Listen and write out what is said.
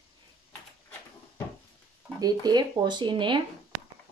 Diti, posi ne.